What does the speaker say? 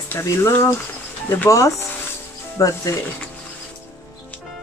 Stabilo, the boss, but the